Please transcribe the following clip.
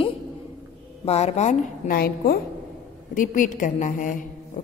बार बार 9 को रिपीट करना है।